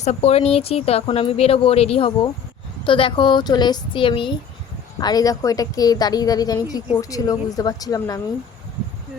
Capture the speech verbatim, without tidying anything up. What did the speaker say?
সব পরে নিয়েছি, তো এখন আমি বেরোবো, রেডি হব। তো দেখো চলে এসেছি আমি। আর এই দেখো এটা কে দাঁড়িয়ে দাঁড়িয়ে জানি কি করছিল, বুঝতে পারছিলাম না আমি।